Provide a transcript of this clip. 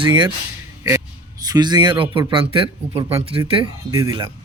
সুইচিংয়ের অপর প্রান্তের উপর প্রান্তটিতে দিয়ে দিলাম।